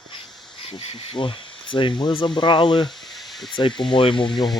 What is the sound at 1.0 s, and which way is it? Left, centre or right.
Speech, left.